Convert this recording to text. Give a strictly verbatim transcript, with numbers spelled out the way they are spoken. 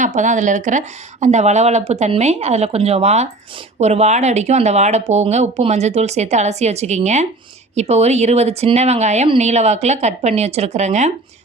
அப்போ தான் அதில் இருக்கிற அந்த வளவளப்பு தன்மை, அதில் கொஞ்சம் வா ஒரு வாடை அடிக்கும், அந்த வாடை போகுங்க. உப்பு மஞ்சத்தூள் சேர்த்து அலசி வச்சுக்கிங்க. இப்போ ஒரு இருபது சின்ன வெங்காயம் நீள வாக்கில் கட் பண்ணி வச்சுருக்குறேங்க.